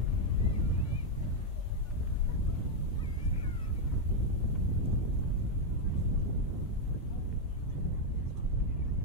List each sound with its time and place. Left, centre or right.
0.4 s boat: right
4.5 s a sound: right
5.9 s wind noise: right